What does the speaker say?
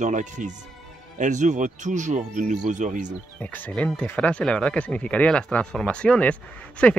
Dans la crise. Elles ouvrent toujours de nouveaux horizons. Excelente frase, la verdad que significaría las transformaciones se